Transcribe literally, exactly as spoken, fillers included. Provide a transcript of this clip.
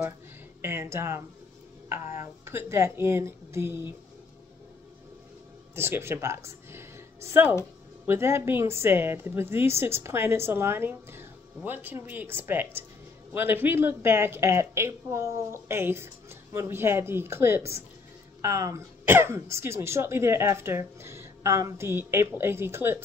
And um, I'll put that in the description box. So, with that being said, with these six planets aligning, what can we expect? Well, if we look back at April eighth, when we had the eclipse, um, excuse me, shortly thereafter, um, the April eighth eclipse,